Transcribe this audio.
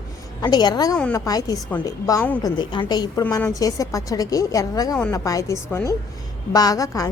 అంటే ఎర్రగా ఉన్న పాయ తీసుకోండి, బాగుంటుంది. అంటే ఇప్పుడు మనం చేసే పచ్చడికి ఎర్రగా ఉన్న పాయ తీసుకొని బాగా.